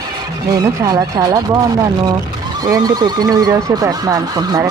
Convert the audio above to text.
నేను చాలా చాలా బాగున్నాను. ఏంటి పెట్టిన వీడియోసే పెట్టినా అనుకుంటున్నారా?